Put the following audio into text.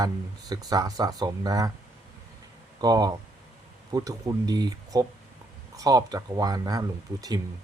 ศึกษาสะสมนะ ก็ พุทธคุณดีครบ ครอบจักรวาลนะหลวงปู่ทิม